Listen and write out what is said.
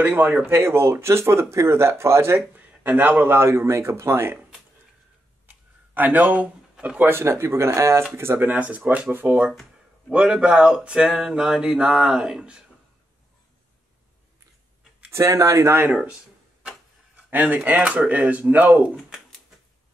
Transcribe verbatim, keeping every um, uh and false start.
Putting them on your payroll just for the period of that project, and that will allow you to remain compliant. I know a question that people are gonna ask because I've been asked this question before. What about ten ninety-nines? ten ninety-niners? And the answer is no.